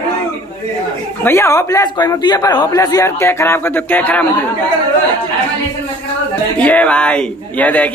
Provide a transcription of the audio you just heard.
भैया होपलेस कोई मत, ये पर होपलेस यार, केक खराब कर दो, केक खराब मत दो। ये भाई ये देखिए।